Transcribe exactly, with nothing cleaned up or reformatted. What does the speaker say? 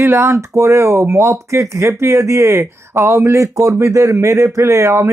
Hunt করেও মবকে খেপিয়ে দিয়ে আওয়ামী লীগ কর্মীদের মেরে ফেলে আওয়ামী।